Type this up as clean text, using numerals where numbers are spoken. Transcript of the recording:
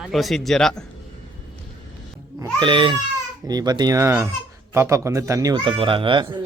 ப்ரொசீஜராக. மக்களே, இன்னைக்கு பார்த்தீங்கன்னா பாப்பாவுக்கு வந்து தண்ணி ஊற்ற போகிறாங்க.